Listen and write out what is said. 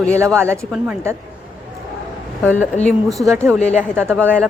याला वालाची पण म्हणतात. लिंबूसुद्धा ठेवलेले आहेत. आता बघायला.